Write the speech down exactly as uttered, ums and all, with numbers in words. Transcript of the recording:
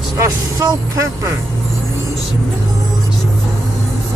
That's so pimpin'.